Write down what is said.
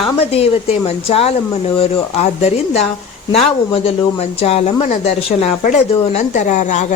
ಗ್ರಾಮದೇವತೆ ಮಂಚಾಲಮ್ಮನವರು. ಆದ್ದರಿಂದ ನಾವು ಮೊದಲು ಮಂಚಾಲಮ್ಮನ ದರ್ಶನ ಪಡೆದು ನಂತರ.